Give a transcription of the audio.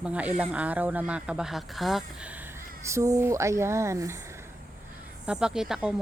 Mga ilang araw na mga kabahakhak. So, ayan. Papakita ko.